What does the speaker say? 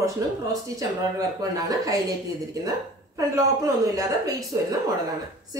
പോർഷനും cross stitch embroidery work കൊണ്ടാണ് highlight ചെയ്തിരിക്കുന്നത്. ഫ്രണ്ടിൽ ഓപ്പൺ ഒന്നുമില്ലാതെ പ്ലീറ്റ്സ് വരുന്ന മോഡലാണ്.